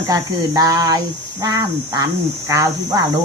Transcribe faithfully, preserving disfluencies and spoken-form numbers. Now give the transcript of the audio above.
ก็คือได้สามตันเก้าสิบว่าโล